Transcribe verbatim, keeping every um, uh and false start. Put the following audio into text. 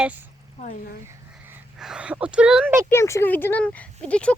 Aynen. Oturalım bekleyelim çünkü videonun video çok.